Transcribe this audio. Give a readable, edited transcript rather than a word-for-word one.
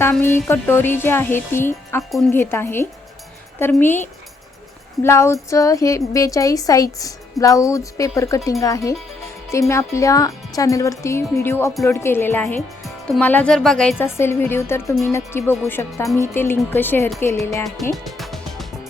आता मी कटोरी जी आहे ती आखून घेत आहे. तर मी ब्लाऊजचं हे 42 size blouse paper cutting आहे, ते मी आपल्या चॅनलवरती व्हिडिओ अपलोड केलेला आहे. तुम्हाला जर बघायचं असेल व्हिडिओ तर तुम्ही नक्की बघू शकता. मी ते लिंक शेअर केलेले आहे.